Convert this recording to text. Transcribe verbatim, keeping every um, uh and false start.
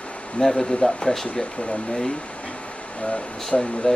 Never did that pressure get put on me. Uh, the same with